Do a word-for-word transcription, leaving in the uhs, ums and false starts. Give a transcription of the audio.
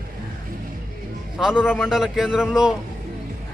సాలూర మండల కేంద్రంలో.